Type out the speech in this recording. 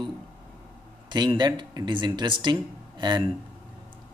Think that it is interesting and.